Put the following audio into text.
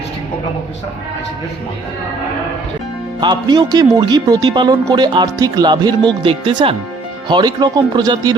District programme officer, ICDS, Malda. আপনিও কি মুরগি প্রতিপালন করে আর্থিক লাভের মুখ দেখতে চান? হরেক রকম প্রজাতির।